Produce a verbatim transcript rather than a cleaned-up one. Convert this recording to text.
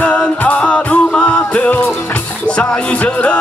阿鲁玛丢，沙伊热。